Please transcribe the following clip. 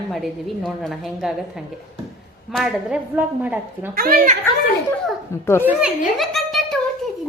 ಮಾಡಿದ್ದೀವಿ, ನೋಡೋಣ ಹೆಂಗಾಗತ್ತೆ. ಹಾಗೆ ಮಾಡಿದ್ರೆ ವ್ಲಾಗ್ ಮಾಡಾಕ್ತೀನಿ. ಓಕೆ, ತೋರ್ಸು.